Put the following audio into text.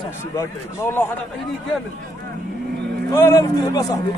ما والله حد عيني كامل. ولا نفتح صاحبي.